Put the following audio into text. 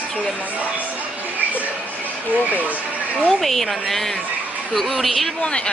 기억이 안 나네. 우오베이. 우오베이라는 그 우리 일본에.